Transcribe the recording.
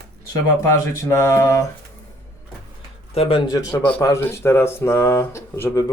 Trzeba parzyć na... Te będzie trzeba parzyć teraz na... żeby